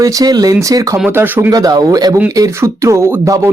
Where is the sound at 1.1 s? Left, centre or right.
Right.